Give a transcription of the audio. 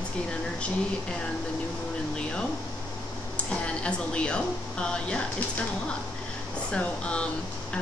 Gate energy and the new moon in Leo. And as a Leo, yeah, it's been a lot. So I